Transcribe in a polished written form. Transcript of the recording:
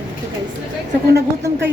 Ito, guys. So kung nagutom kayo,